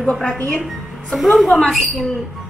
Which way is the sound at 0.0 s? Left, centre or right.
Centre.